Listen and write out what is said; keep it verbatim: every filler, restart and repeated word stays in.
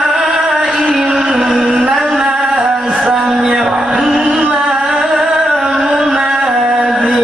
إننا سمعنا مناديا.